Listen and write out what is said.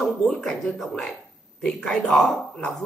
Trong bối cảnh dân tộc này thì cái đó là.